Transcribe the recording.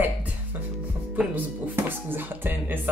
Pure lo sbuffo, scusate, è